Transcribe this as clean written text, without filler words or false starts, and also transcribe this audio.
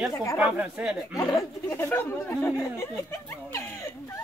Con pan francés.